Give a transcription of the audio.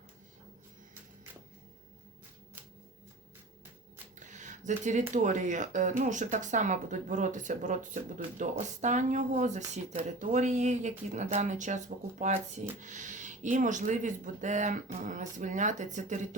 За території, ну, що так само будуть боротися, боротися будуть до останнього, за всі території, які на даний час в окупації, і можливість буде звільняти ці території.